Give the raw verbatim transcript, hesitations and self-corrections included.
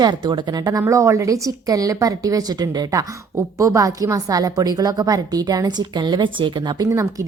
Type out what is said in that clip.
ചേർത്ത് കൊടുക്കണം കേട്ടോ. നമ്മൾ ഓൾറെഡി ചിക്കനിൽ പുരട്ടി വെച്ചിട്ടുണ്ട് കേട്ടോ. ഉപ്പ് ബാക്കി മസാലപ്പൊടികളൊക്കെ പുരട്ടിയിട്ടാണ് ചിക്കനിൽ വെച്ചേക്കുന്നത്. അപ്പം ഇനി നമുക്ക്.